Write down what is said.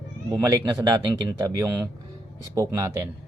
Bumalik na sa dating kintab yung spoke natin.